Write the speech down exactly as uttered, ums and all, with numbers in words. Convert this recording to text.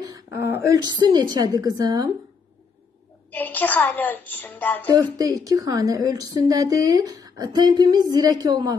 Ölçüsü neçədir qızım? İki xanə ölçüsündədir. dörddə iki xanə ölçüsündədir. Tempimiz zirək olmaq.